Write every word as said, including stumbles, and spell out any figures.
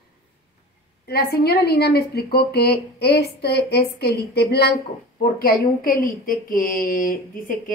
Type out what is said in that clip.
La señora Lina me explicó que este es quelite blanco, porque hay un quelite que dice que